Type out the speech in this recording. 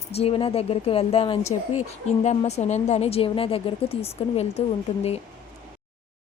జీవన దగ్గరికి వెళ్దామని చెప్పి ఇందమ్మ సునందని జీవన దగ్గరకు తీసుకుని వెళ్తూ ఉంటుంది.